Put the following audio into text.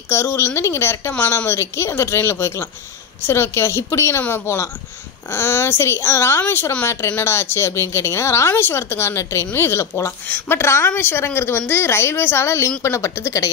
கரூர்லேருந்து நீங்கள் டேரெக்டாக மானாமதுரைக்கு அந்த ட்ரெயினில் போய்க்கலாம். சரி, ஓகேவா? இப்படியும் நம்ம போகலாம். சரி, ராமேஸ்வரம் மேட்ரு என்னடா ஆச்சு அப்படின்னு கேட்டிங்கன்னா, ராமேஸ்வரத்துக்கான ட்ரெயின் இதில் போகலாம். பட் ராமேஸ்வரங்கிறது வந்து ரயில்வேஸால் லிங்க் பண்ணப்பட்டது கிடையாது.